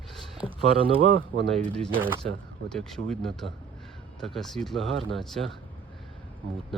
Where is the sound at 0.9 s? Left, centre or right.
Right.